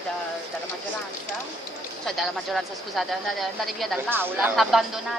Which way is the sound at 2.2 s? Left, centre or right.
Centre.